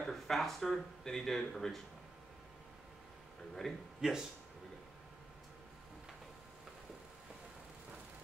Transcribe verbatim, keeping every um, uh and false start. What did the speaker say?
Faster than he did originally. Are you ready? Yes. Here we go.